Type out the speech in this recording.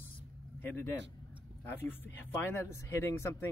Hit it in. Now, if you find that it's hitting something